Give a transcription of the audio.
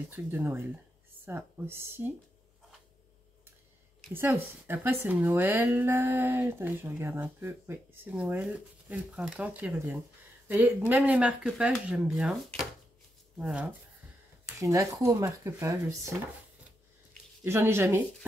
Les trucs de Noël. Ça aussi. Et ça aussi. Après, c'est Noël. Attendez, je regarde un peu. Oui, c'est Noël et le printemps qui reviennent. Vous voyez, même les marque-pages, j'aime bien. Voilà. Je suis une accro aux marque-pages aussi. Et j'en ai jamais.